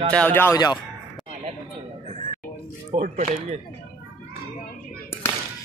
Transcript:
जाओ जाओ जाओ। बहुत पड़ेंगे।